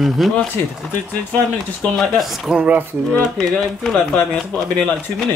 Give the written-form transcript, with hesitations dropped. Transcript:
Rotted. The 5 minutes just gone like that. It's gone rapid. Rapid. I feel like 5 minutes. I thought I've been here like 2 minutes.